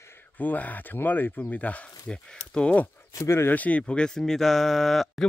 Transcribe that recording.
우와, 정말로 이쁩니다. 예, 또 주변을 열심히 보겠습니다. 지금.